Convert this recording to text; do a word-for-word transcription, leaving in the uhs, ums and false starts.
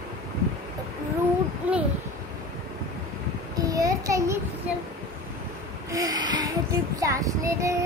Root नहीं, air चाहिए। सांस ले रहे हैं।